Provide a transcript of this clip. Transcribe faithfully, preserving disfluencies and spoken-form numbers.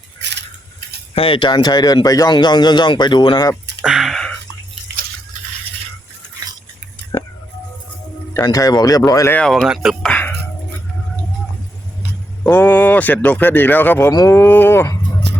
ให้อาจารย์ชัยเดินไปย่องย่องย่องย่องไปดูนะครับ อาจารย์ชัยบอกเรียบร้อยแล้วว่างั้นอึบ โอ้เสร็จยกเพชรอีกแล้วครับผมโอ้